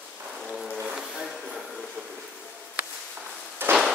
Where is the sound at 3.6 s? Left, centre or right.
Right.